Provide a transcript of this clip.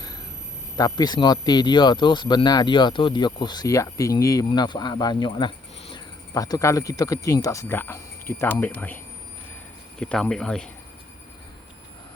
Tapi sengoti dio tu, sebenar dio tu, dio khasiat tinggi, manfaat banyok lah. Pah tu kalu kito kecing tok sedak, kito ambik mari. Kito ambik mari.